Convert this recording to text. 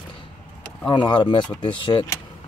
I don't know how to mess with this shit.